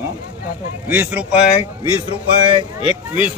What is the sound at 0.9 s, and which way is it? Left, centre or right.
Speech, centre.